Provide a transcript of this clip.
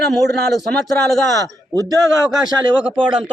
3-4 సంవత్సరాలుగా ఉద్యోగ అవకాశాలు ఇవ్వకపోవడంతో.